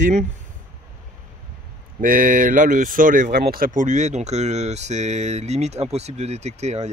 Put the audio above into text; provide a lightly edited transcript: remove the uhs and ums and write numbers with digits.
Mais là, le sol est vraiment très pollué, donc c'est limite impossible de détecter, hein.